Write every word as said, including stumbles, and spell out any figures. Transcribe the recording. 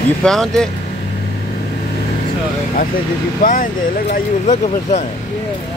You found it? Sorry. I said, did you find it? It looked like you was looking for something. Yeah.